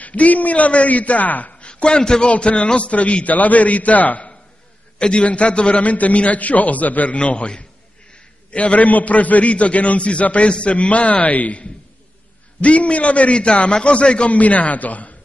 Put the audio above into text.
Dimmi la verità. Quante volte nella nostra vita la verità è diventata veramente minacciosa per noi e avremmo preferito che non si sapesse mai. Dimmi la verità, ma cosa hai combinato?